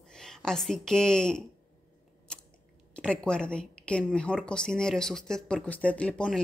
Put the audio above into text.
Así que recuerde que el mejor cocinero es usted porque usted le pone.